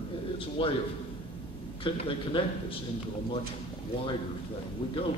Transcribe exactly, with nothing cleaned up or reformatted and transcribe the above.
It's a way of, they connect us into a much wider thing. We go.